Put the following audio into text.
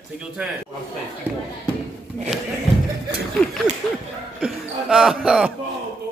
Take your time. Keep going.